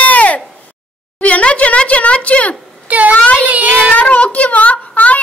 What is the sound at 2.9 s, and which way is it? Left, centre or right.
A child's voice, right.